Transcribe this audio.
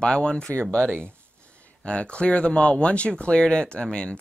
Buy one for your buddy. Clear them all. Once you've cleared it, I mean,